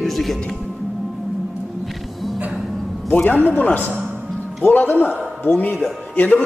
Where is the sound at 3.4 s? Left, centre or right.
Left.